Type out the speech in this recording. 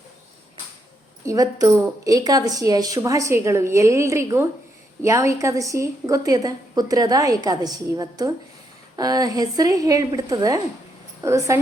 ಇವತ್ತು ಏಕಾದಶಿಯ ಶುಭಾಶಯಗಳು ಎಲ್ರಿಗೂ. ಯಾವ ಏಕಾದಶಿ ಗೊತ್ತದ? ಪುತ್ರದ ಏಕಾದಶಿ ಇವತ್ತು. ಹೆಸರೇ ಹೇಳಿಬಿಡ್ತದ. ಅದು ಸಣ್ಣ.